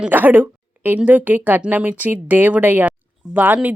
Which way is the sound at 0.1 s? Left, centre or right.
Right.